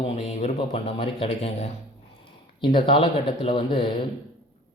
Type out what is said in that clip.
உங்களுக்கு விருப்பப்பட்ட மாதிரி கிடைக்குங்க. இந்த காலகட்டத்தில் வந்து.